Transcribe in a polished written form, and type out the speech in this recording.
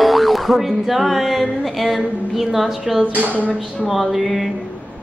We're done, and the nostrils are so much smaller.